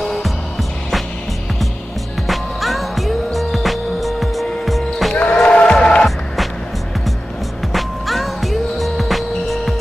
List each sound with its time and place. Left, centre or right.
0.0 s music: centre
2.2 s music: centre
5.1 s music: left; by 6.0 s centre
6.0 s music: centre
7.7 s music: centre